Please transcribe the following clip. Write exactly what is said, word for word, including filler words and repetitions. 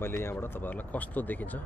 मैले यहाँबाट तपाईँहरूलाई कस्तो देखिन्छ।